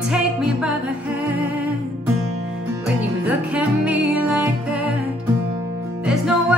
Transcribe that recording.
Take me by the hand when you look at me like that. There's no